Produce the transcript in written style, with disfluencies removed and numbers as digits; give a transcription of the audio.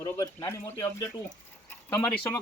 બરોબર, નાની મોટી અપડેટ તમારી સમક્ષ.